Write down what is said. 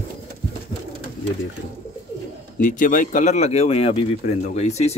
ये देख लो नीचे भाई कलर लगे हुए हैं अभी भी परिंदों के, इसी।